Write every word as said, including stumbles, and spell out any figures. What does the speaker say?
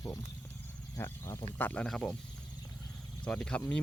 ผม นะฮะผมตัดแล้วนะครับผม สวัสดีครับมี